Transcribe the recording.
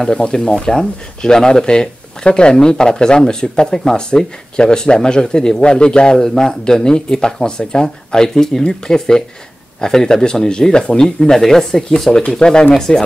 De comté de Montcalm. J'ai l'honneur de proclamer par la présente M. Patrick Massé, qui a reçu la majorité des voix légalement données et par conséquent a été élu préfet. Afin d'établir son éligibilité, il a fourni une adresse qui est sur le territoire de la MRC.